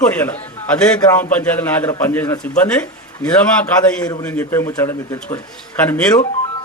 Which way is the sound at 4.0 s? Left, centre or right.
Centre.